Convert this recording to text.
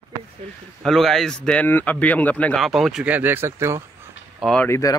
Hello guys, then अभी हम अपने गांव पहुंच चुके हैं, देख सकते हो। और इधर।